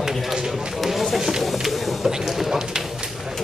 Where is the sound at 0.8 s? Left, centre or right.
Centre.